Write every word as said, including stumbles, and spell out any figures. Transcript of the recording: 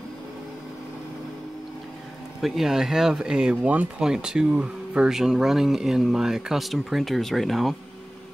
But yeah, I have a one point two version running in my custom printers right now.